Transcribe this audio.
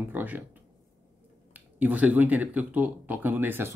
Um projeto. E vocês vão entender porque eu estou tocando nesse assunto.